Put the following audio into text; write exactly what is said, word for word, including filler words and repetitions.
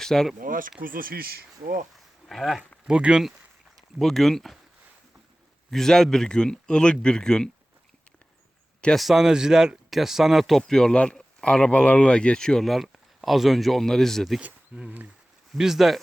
Arkadaşlar Yavaş kuzu şiş. Oh. bugün bugün güzel bir gün, ılık bir gün. Kestaneciler kestane topluyorlar, arabalarıyla geçiyorlar. Az önce onları izledik. Biz de.